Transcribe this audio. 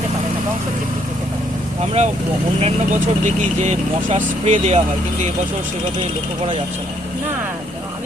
পারে না, বংশবৃদ্ধি পেতে পারে না। আমরা অন্যান্য বছর দেখি যে মশা স্প্রে দেওয়া হয়, কিন্তু এবছর সেভাবে লক্ষ্য করা যাচ্ছে না। না, আমি।